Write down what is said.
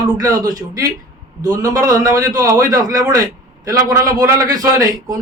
लुटला जातो. शेवटी दोन नंबर धंदा म्हणजे तो अवैध असल्यामुळे त्याला कोणाला बोलायला काही सोय नाही. कोण.